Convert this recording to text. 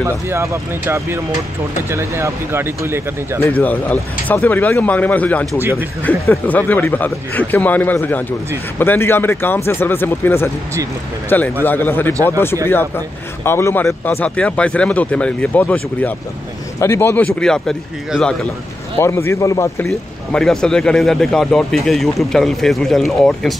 मर्जी आप अपनी चाबी रिमोट छोड़ के चले जाएं, आपकी गाड़ी कोई लेकर नहीं जाता। नहीं, सबसे बड़ी बात है कि मांगने वाले से जान छोड़ दिया। सबसे बड़ी बात है कि मांगने वाले से जान छोड़ दी। बताएं जी कि आप मेरे काम से, सर्विस से मुतमिन है सर जी? जी मुतमिन। चलें जज़ाकल्लाह सर जी, बहुत बहुत शुक्रिया आपका। आप लोग हमारे पास आते हैं, बाइस रहमत होते हैं मेरे लिए। बहुत बहुत शुक्रिया आपका सर जी, बहुत बहुत शुक्रिया आपका जी, जज़ाकल्लाह। और मज़ीद मालूमात के लिए हमारी वेबसाइट करें zcar.pk, YouTube channel, Facebook channel और इंस्टा।